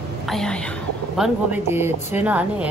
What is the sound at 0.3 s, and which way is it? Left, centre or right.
A woman's voice, centre.